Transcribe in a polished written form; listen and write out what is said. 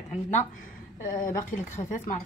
عندنا باقي الكريفات ما.